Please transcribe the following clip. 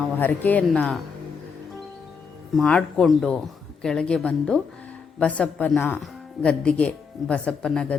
ಹರಕೆಯನ್ನು ಮಾಡಿಕೊಂಡು ಕೆಳಗೆ ಬಂದು ಬಸಪ್ಪನ ಗದ್ದಿಗೆ.